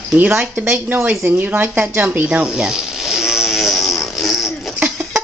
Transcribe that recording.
You like to make noise and you like that jumpy, don't you?